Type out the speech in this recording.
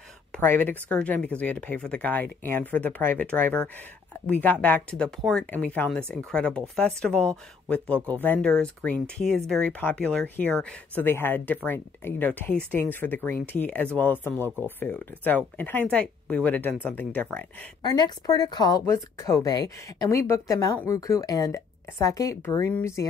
private excursion because we had to pay for the guide and for the private driver. We got back to the port and we found this incredible festival with local vendors. Green tea is very popular here. So they had different, tastings for the green tea as well as some local food. So in hindsight, we would have done something different. Our next port of call was Kobe, and we booked the Mount Rokko and Sake Brewery Museum.